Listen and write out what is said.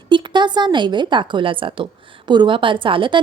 तिखटाचा नैवेद्य दाखवला जातो. पूर्वापार चालत.